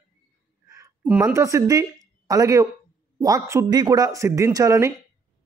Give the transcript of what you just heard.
మంత్రసిద్ధి అలాగే వాక్శుద్ధి కూడా సిద్ధించాలని.